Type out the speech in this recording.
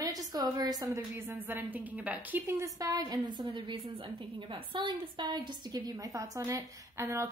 I'm gonna just go over some of the reasons that I'm thinking about keeping this bag and then some of the reasons I'm thinking about selling this bag, just to give you my thoughts on it, and then I'll